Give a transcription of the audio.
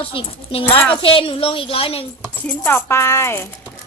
10 100โอเค หนูลงอีก100 ชิ้นต่อไป